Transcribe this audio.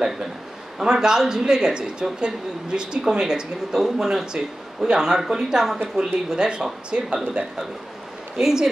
লাগবে না। আমার গাল ঝুলে গেছে, চোখের দৃষ্টি কমে গেছে, কিন্তু তবু মনে হচ্ছে ওই আনারকলিটা আমাকে পরলেই বোধহয় সবচেয়ে ভালো দেখাবে। এই যে।